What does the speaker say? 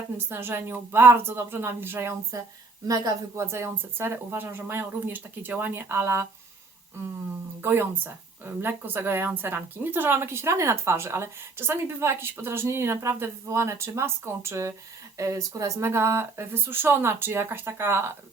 Stężeniu, bardzo dobrze nawilżające, mega wygładzające cerę. Uważam, że mają również takie działanie ala gojące, lekko zagajające ranki. Nie to, że mam jakieś rany na twarzy, ale czasami bywa jakieś podrażnienie naprawdę wywołane czy maską, czy skóra jest mega wysuszona, czy jakaś taka